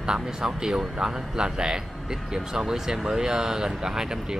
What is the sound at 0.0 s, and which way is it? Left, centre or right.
Speech, centre.